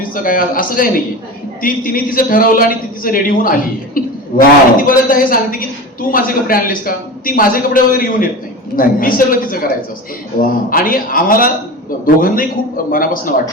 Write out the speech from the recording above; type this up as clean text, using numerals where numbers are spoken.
काय असं काही नाहीये. तिने तिचं ठरवलं आणि ती तिचं रेडी होऊन आली आहे. आणि ती बऱ्याचदा हे सांगते की तू माझे कपडे आणलेस का? ती माझे कपडे वगैरे घेऊन येत नाही. नाही. मी सगळं तिचं करायचं असतं. आणि आम्हाला दोघांनाही खूप मनापासून वाटतं.